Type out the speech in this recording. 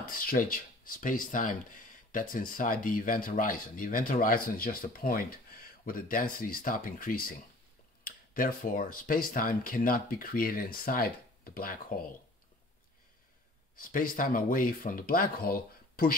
Stretch space-time that's inside the event horizon. The event horizon is just a point where the density stops increasing. Therefore, space-time cannot be created inside the black hole. Space-time away from the black hole